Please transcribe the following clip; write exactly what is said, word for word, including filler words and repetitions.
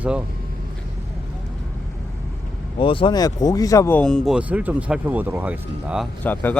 그래서 어선에 고기 잡아온 곳을 좀 살펴보도록 하겠습니다. 자, 배가.